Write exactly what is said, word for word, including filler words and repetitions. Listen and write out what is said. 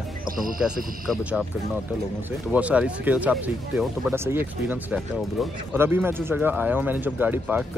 अपनों को कैसे खुद का बचाव करना होता है लोगों से, तो बहुत सारी स्किल्स आप सीखते हो, तो बड़ा सही एक्सपीरियंस रहता है ओवरऑल। और अभी मैं जो जगह आया हूँ, मैंने जब गाड़ी पार्क